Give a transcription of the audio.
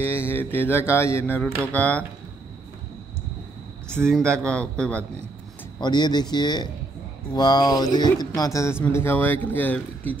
ये है तेजा का, ये नारुतो का, सिंगदा का, कोई बात नहीं। और ये देखिए, वाह, देखिए कितना अच्छा से इसमें लिखा हुआ है कि।